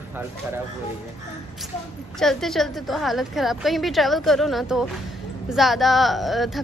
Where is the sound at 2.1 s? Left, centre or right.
Centre.